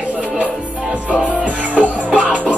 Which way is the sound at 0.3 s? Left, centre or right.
Right.